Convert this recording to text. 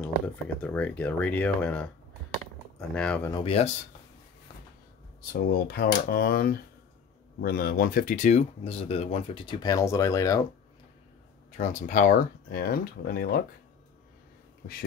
A little bit, forget get a radio and a nav and OBS. So we'll power on. We're in the 152. This is the 152 panels that I laid out. Turn on some power, and with any luck, we should.